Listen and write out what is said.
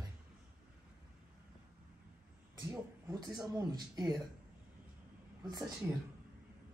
Ndiyo kurutsisa munhu chiera. Rutsisa chiera.